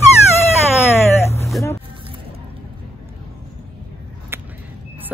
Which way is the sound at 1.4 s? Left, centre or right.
Centre.